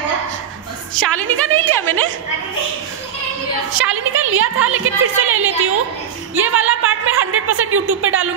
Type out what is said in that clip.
शालिनी का नहीं लिया मैंने, शालिनी का लिया था लेकिन फिर से ले लेती हूँ। ये वाला पार्ट मैं 100% यूट्यूब पे डालूंगी।